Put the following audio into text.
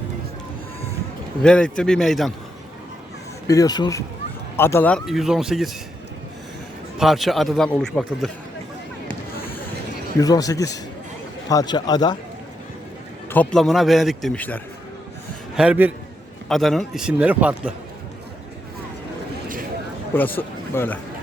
Venedik'te bir meydan. Biliyorsunuz adalar 118 parça adadan oluşmaktadır. 118 parça ada toplamına Venedik demişler. Her bir adanın isimleri farklı. Burası böyle.